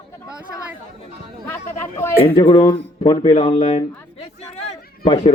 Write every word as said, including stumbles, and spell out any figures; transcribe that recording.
यांच्याकडून फोन पेला ऑनलाईन पाचशे.